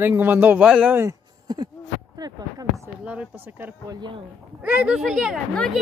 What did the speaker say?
Vengo mandó bala. Trae para acá mi celular, voy para sacar por allá. No se llega, no llega.